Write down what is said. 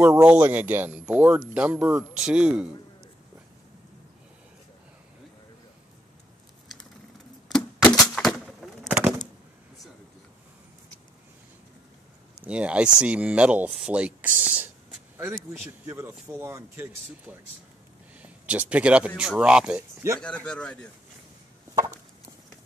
We're rolling again. Board number 2. Yeah, I see metal flakes. I think we should give it a full-on keg suplex. Just pick it up and drop it. Yep. I got a better idea.